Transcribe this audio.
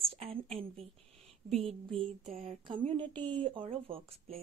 And envy, be it be their community or a workplace.